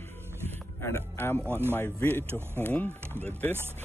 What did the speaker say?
And I'm on my way to home with this.